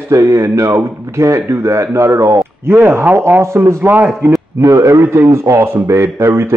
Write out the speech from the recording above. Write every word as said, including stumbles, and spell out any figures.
Stay in. No, we can't do that. Not at all. Yeah, how awesome is life? You know, no, everything's awesome, babe. Everything.